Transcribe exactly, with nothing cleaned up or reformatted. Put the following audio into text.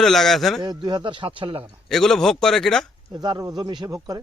লাগাইছে না? দুই হাজার সাত সালে লাগানো। এগুলো ভোগ করে কিরা? যার জমি সে ভোগ করে।